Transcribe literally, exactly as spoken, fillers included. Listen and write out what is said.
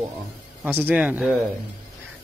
啊，是这样的。对。